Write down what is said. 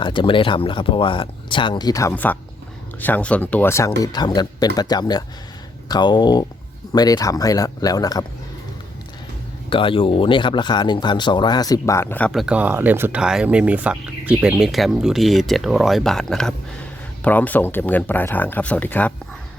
อาจจะไม่ได้ทำแล้วครับ เพราะว่าช่างที่ทำฝัก ช่างส่วนตัวช่างที่ทำกันเป็นประจำเนี่ย เขาไม่ได้ทำให้แล้วนะครับ ก็อยู่นี่ครับราคา 1,250 บาทนะครับ แล้วก็เล่มสุดท้ายไม่มีฝักที่เป็นมีดแคมป์อยู่ที่ 700 บาทนะครับ พร้อมส่งเก็บเงินปลายทางครับ สวัสดีครับ